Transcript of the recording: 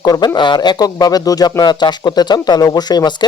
করবেন। আর এককভাবে যদি আপনারা চাষ করতে চান তাহলে অবশ্যই এই মাছকে।